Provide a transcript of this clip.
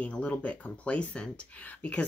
a little bit complacent because